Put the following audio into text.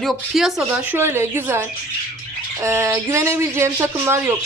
Yok piyasada şöyle güzel güvenebileceğim takımlar yok.